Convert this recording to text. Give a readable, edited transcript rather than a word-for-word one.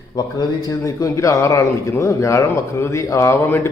വക്രഗതി ചെയ്ത് നിൽക്കുമെങ്കിൽ 6 നിൽക്കുന്നത്. വ്യാഴം വക്രഗതി ആവാൻ വേണ്ടി.